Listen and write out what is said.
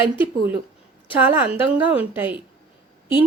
బంతి పూలు చాలా అందంగా ఉంటాయి.